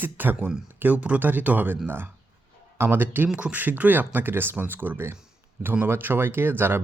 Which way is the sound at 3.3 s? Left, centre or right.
Centre.